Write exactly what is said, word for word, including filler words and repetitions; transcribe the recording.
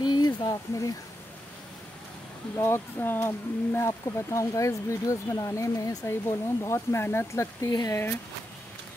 Please आप मेरे blog, मैं आपको बताऊंगा इस वीडियोस बनाने में सही बोलूँ बहुत मेहनत लगती है।